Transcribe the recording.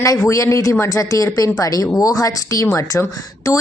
சென்னை உயர்நீதிமன்ற தீர்ப்பின்படி OHT மற்றும் தூய.